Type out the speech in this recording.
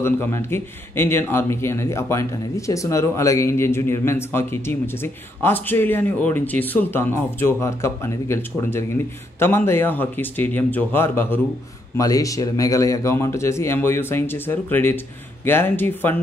Southern కమాండ్కి Indian ఆర్మీకి అనేది appoint అనేది చేస్తున్నారు. అలాగే Indian junior men's hockey team వచ్చేసి ఆస్ట్రేలియాని ఓడించి సుల్తాన్ ఆఫ్ జోహార్ కప్ అనేది గెలుచుకోవడం జరిగింది. తమందయ్య హాకీ స్టేడియం జోహార్ బహరు మలేషియాలో మేఘాలయ గవర్నమెంట్ వచ్చేసి MOU sign చేశారు. Credit guarantee fund.